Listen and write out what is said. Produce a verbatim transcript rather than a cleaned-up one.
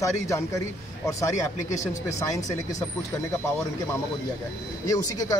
सारी जानकारी और सारी एप्लीकेशंस पे साइन से लेके सब कुछ करने का पावर उनके मामा को दिया गया है। ये उसी के कारण।